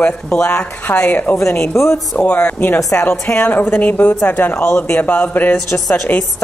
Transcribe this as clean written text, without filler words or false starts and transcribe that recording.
With black high over the knee boots or, you know, saddle tan over the knee boots. I've done all of the above, but it is just such a